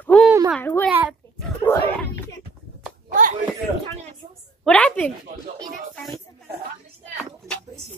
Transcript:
Oh my, what happened? What happened? What happened?